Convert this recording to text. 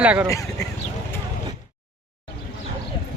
કરો.